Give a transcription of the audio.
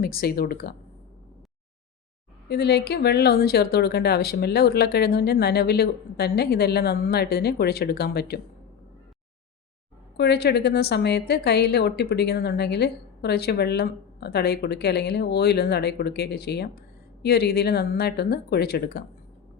Mix ചെയ്ത് കൊടുക്കുക. ഇതിലേക്ക് വെള്ളമൊന്നും ചേർത്ത് കൊടുക്കേണ്ട ആവശ്യമില്ല. ഉരുളക്കിഴങ്ങിന്റെ നനവിൽ തന്നെ ഇതെല്ലാം നന്നായിട്ട് ഇതിനെ കുഴച്ചെടുക്കാൻ പറ്റും. കുഴച്ചെടുക്കുന്ന സമയത്ത് കയ്യിൽ ഒട്ടിപ്പിടിക്കുന്നുണ്ടെങ്കിൽ കുറച്ച് വെള്ളം തടയി കൊടുക്കുക, അല്ലെങ്കിൽ ഓയിലൊന്ന് തടയി കൊടുക്കുകയൊക്കെ ചെയ്യാം. ഈ ഒരു രീതിയിൽ നന്നായിട്ടൊന്ന് കുഴച്ചെടുക്കാം.